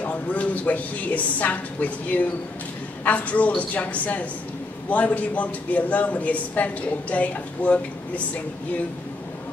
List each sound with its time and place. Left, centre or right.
0.0 s a man's voice: left